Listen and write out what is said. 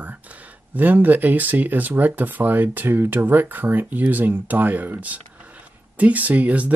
Then the AC is rectified to direct current using diodes. DC is